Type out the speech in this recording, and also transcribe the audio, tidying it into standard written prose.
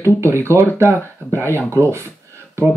Tutto ricorda Brian Clough, proprio.